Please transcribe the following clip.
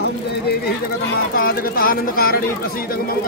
जय देवी जगत माता जगतानंद कारणी प्रसीद मम।